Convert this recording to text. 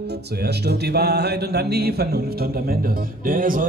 Zuerst stirbt die Wahrheit und dann die Vernunft und am Ende der soll.